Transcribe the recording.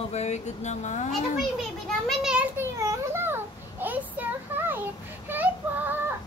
Very good naman. Ito po yung baby namin, Hello. It's so hi. Hi po.